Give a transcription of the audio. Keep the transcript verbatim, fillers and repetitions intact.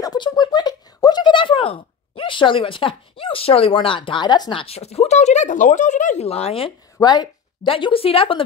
What you, where, where, where'd you get that from? You surely were, you surely were not die. That's not true. Who told you that? The Lord told you that? You lying, right? That you can see that from the